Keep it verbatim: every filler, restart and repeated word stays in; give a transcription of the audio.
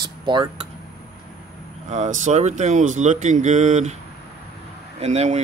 Spark. Uh, so everything was looking good, and then we